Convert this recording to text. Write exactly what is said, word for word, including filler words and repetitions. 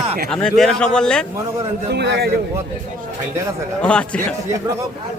আপনি তেরোশো বললেন। মনে করেন যে মাছের পথ খাইলে গেছে। ও আচ্ছা। একরকম।